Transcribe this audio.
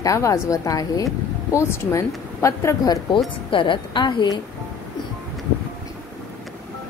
वाजवत आहे. पोस्टमन पत्र घरपोच करत आहे.